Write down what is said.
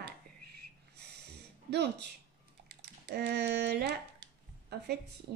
Donc, là, en fait, il